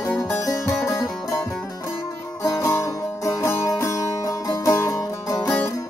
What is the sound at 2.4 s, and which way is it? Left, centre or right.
Music, left.